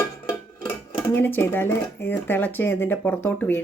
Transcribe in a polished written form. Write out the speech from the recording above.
ഇങ്ങനെ ചെയ്താൽ ഇത് തിളച്ച് ഇതിന്റെ പുറത്തോട്ട്.